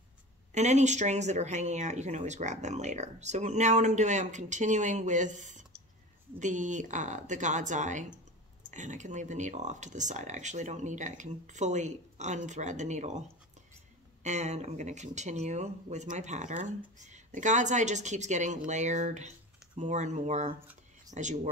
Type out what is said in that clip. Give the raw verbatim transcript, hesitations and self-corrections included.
And any strings that are hanging out, you can always grab them later. So now what I'm doing, I'm continuing with the, uh, the God's Eye, and I can leave the needle off to the side. I actually don't need it. I can fully unthread the needle. And I'm gonna continue with my pattern. The God's Eye just keeps getting layered more and more as you work.